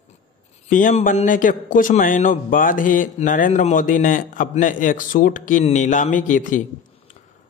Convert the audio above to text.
PM बनने के कुछ महीनों बाद ही नरेंद्र मोदी ने अपने एक सूट की नीलामी की थी।